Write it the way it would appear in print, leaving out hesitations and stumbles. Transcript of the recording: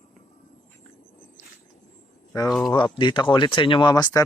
So, update ako ulit sa inyo mga master.